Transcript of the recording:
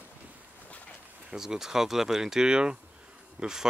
Has got half leather interior with